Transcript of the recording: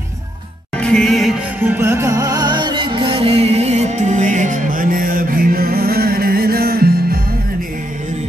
उपकार करे तुए मन अभिमान ना।